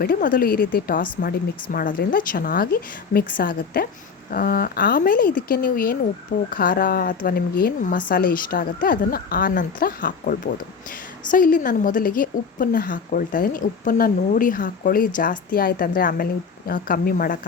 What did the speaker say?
ಮೊದಲು ಈ ರೀತಿ ಟಾಸ್ ಮಾಡಿ ಮಿಕ್ಸ್ ಮಾಡೋದ್ರಿಂದ ಚೆನ್ನಾಗಿ ಮಿಕ್ಸ್ ಆಗುತ್ತೆ. ಆಮೇಲೆ ಇದಕ್ಕೆ ನೀವು ಏನು ಉಪ್ಪು, ಖಾರ ಅಥವಾ ನಿಮಗೇನು ಮಸಾಲೆ ಇಷ್ಟ ಆಗುತ್ತೆ ಅದನ್ನು ಆ ನಂತರ ಹಾಕ್ಕೊಳ್ಬೋದು. ಸೊ ಇಲ್ಲಿ ನಾನು ಮೊದಲಿಗೆ ಉಪ್ಪನ್ನು ಹಾಕ್ಕೊಳ್ತಾ ಇದ್ದೀನಿ. ಉಪ್ಪನ್ನು ನೋಡಿ ಹಾಕ್ಕೊಳ್ಳಿ, ಜಾಸ್ತಿ ಆಯ್ತಂದರೆ ಆಮೇಲೆ ನೀವು ಕಮ್ಮಿ ಮಾಡೋಕ್ಕಾಗಲ್ಲ.